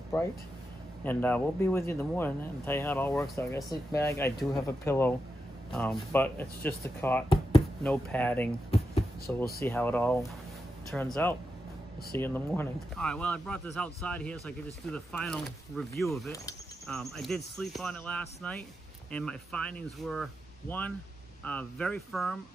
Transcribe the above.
Bright. And we'll be with you in the morning and tell you how it all works out. I got a sleeping bag. I do have a pillow, but it's just a cot, no padding. So we'll see how it all turns out. We'll see you in the morning. All right, well, I brought this outside here so I could just do the final review of it. I did sleep on it last night, and my findings were, one, very firm.